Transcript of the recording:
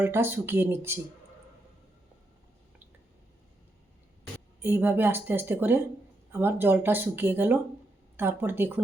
জলটা শুকিয়ে নিচ্ছি। এইভাবে আস্তে আস্তে করে আমার জলটা শুকিয়ে গেল। তারপর দেখুন।